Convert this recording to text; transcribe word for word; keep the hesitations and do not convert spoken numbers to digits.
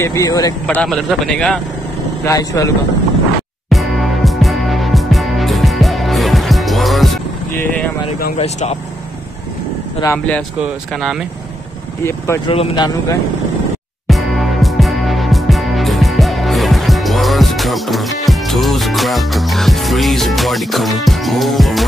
ये भी और एक बड़ा मदरसा बनेगा राइस वालों का। ये है हमारे गांव का स्टॉप, रामलिया इसको इसका नाम है। ये पेट्रोल पंप नानू का है। One's a company, two's a crowd, three's a party, come on, move.